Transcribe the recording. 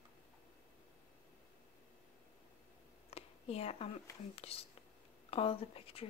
Yeah, I'm just all the pictures.